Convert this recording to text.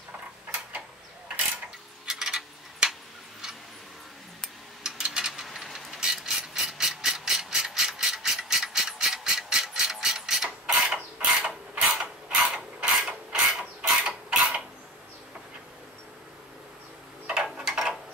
(no speech)